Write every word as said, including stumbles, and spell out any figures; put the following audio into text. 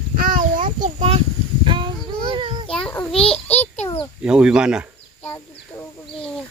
Ayo kita ambil yang ubi itu. Yang ubi mana? Yang itu ubinya.